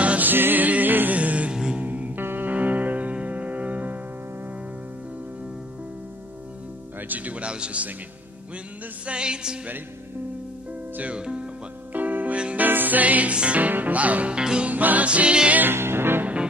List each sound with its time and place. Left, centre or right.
0.0 s music: right
0.3 s music: right
1.5 s mantra: centre
1.8 s music: right
7.1 s speech: right
9.0 s speech: centre
11.1 s speech: centre
11.9 s music: right
14.4 s music: centre
14.7 s music: right
15.0 s music: right
15.6 s music: right